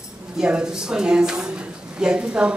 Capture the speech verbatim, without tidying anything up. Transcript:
E ela desconhece. E aqui está o